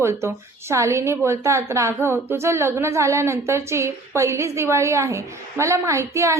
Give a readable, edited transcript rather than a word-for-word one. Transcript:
बोलतो. शालिनी बोलतात, राघव, तुझं लग्न झाल्यानंतरची पहिलीच दिवाळी आहे. मला माहिती आहे.